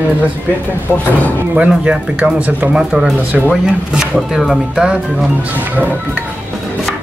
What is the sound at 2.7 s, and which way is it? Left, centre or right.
Speech, centre.